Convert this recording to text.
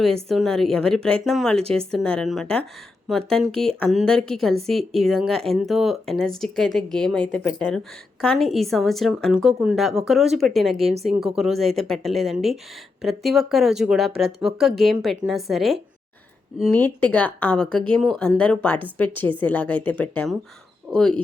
వేస్తున్నారు. ఎవరి ప్రయత్నం వాళ్ళు చేస్తున్నారనమాట. మొత్తానికి అందరికీ కలిసి ఈ విధంగా ఎంతో ఎనర్జెటిక్ అయితే గేమ్ అయితే పెట్టారు. కానీ ఈ సంవత్సరం అనుకోకుండా ఒకరోజు పెట్టిన గేమ్స్ ఇంకొక రోజు అయితే పెట్టలేదండి. ప్రతి ఒక్క రోజు కూడా ప్రతి ఒక్క గేమ్ పెట్టినా సరే నీట్గా ఆ ఒక్క గేము అందరూ పార్టిసిపేట్ చేసేలాగైతే పెట్టాము.